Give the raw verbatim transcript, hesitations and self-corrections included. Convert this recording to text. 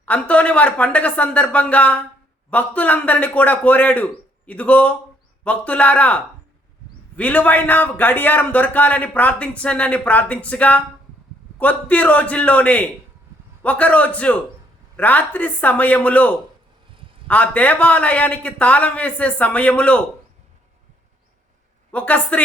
అంతోని వారి పండగ సందర్భంగా భక్తులందరినీ కూడా కోరాడు, ఇదిగో భక్తులారా, విలువైన గడియారం దొరకాలని ప్రార్థించండి ప్రార్థించగా కొద్ది రోజుల్లోనే ఒకరోజు రాత్రి సమయములో ఆ దేవాలయానికి తాళం వేసే సమయములో ఒక స్త్రీ.